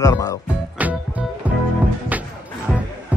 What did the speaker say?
Armado.